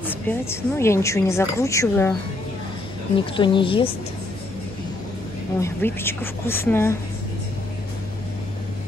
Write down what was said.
5. Ну, я ничего не закручиваю. Никто не ест. Ой, выпечка вкусная.